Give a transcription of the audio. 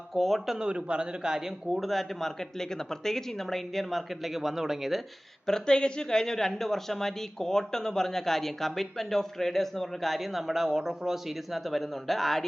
Coat എന്ന് ഒരു പറഞ്ഞൊരു കാര്യം കൂടുതലായിട്ട് മാർക്കറ്റിലേക്ക്, പ്രത്യേകിച്ച് നമ്മുടെ ഇന്ത്യൻ മാർക്കറ്റിലേക്ക് വന്നു തുടങ്ങിയത്. പ്രത്യേകിച്ച് കഴിഞ്ഞ ഒരു 2 വർഷമായിട്ട് ഈ കോട്ട് എന്ന് പറഞ്ഞ കാര്യം, commitment of traders എന്ന് പറഞ്ഞ കാര്യം നമ്മുടെ ഓർഡർ ഫ്ലോ സീരീസിനകത്ത് വരുന്നുണ്ട്. ആഡ്.